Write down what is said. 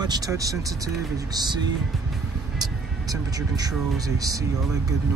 Much touch sensitive, as you can see. Temperature controls, AC, all that good.